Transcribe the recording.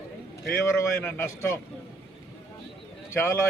తీవ్రమైన నష్టం చాలా.